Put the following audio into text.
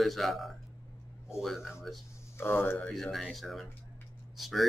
Was older than I was. Oh yeah. He's a 97. Spurs.